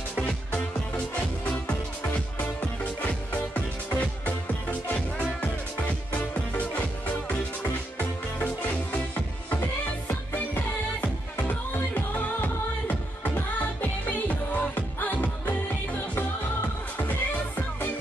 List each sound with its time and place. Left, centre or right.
0.5 s music: left
6.1 s music: left
17.1 s music: left